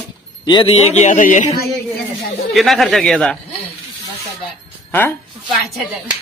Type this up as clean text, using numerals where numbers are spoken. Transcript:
ये किया था, ये कितना खर्चा किया था? 10,000। हाँ? 5,000।